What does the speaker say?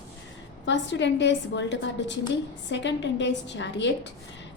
First 10 days world card వచ్చింది. Second 10 days chariot.